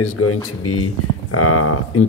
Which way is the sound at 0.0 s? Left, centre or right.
Left.